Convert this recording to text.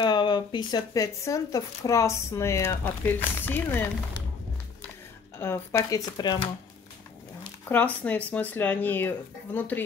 55 центов. Красные апельсины. В пакете прямо красные, в смысле они внутри.